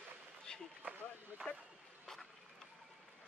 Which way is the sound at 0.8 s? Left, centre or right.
Right.